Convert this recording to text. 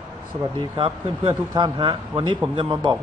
สวัสดีครับเพื่อนๆทุกท่านฮะ วันนี้ผมจะมาบอก